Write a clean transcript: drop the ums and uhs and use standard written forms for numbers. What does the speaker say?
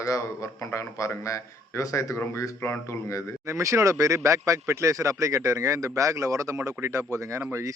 அழகாக ஒர்க் பண்ணுறாங்கன்னு பாருங்களேன். விவசாயத்துக்கு ரொம்ப யூஸ்ஃபுல்லான டூலுங்க இது. இந்த மிஷினோட பேர் back back fertiliser அப்ளிகேட்டருங்க. இந்த பேக்கில் உரத்தை மட்டும் கூட்டிட்டா போதுங்க, நம்ம.